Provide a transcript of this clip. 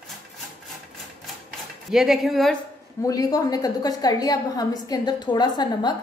ये देखें व्यूअर्स, मूली को हमने कद्दूकस कर लिया। अब हम इसके अंदर थोड़ा सा नमक।